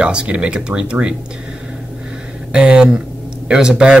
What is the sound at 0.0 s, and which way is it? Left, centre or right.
Speech, centre.